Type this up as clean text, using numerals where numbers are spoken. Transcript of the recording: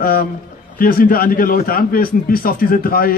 Hier sind ja einige Leute anwesend, bis auf diese drei.